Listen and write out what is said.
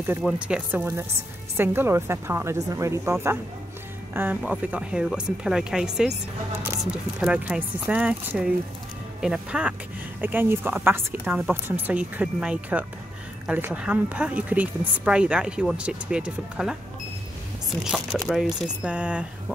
A good one to get someone that's single or if their partner doesn't really bother. What have we got here? We've got some pillowcases. Got some different pillowcases there, two in a pack. Again, you've got a basket down the bottom, so you could make up a little hamper. You could even spray that if you wanted it to be a different colour. Some chocolate roses there. What